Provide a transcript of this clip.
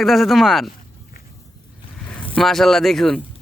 লাগতেছে তোমার? মাশাল্লাহ, দেখুন।